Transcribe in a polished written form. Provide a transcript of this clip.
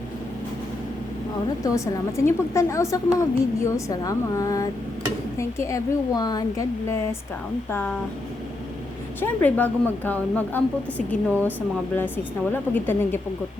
Mao na to. Salamat sa inyong pagtan-aw sa akong mga video. Salamat. Thank you, everyone. God bless. Kaon ta. Siyempre, bago magkaon, mag-ampo ta sa Ginoo sa mga blessings na wala pa gid tanan gipugot.